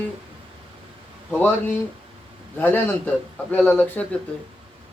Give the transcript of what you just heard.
फवारणी झाल्यानंतर आपल्याला लक्षात येतंय.